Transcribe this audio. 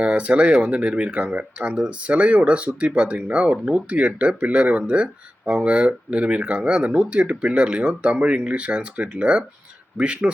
சிலையை வந்து நிறுவியிருக்காங்க. அந்த சிலையோட சுற்றி பார்த்தீங்கன்னா ஒரு 108 பில்லரை வந்து அவங்க நிறுவியிருக்காங்க. அந்த 108 பில்லர்லேயும் தமிழ், இங்கிலீஷ், சான்ஸ்கிரிட்டில் விஷ்ணு.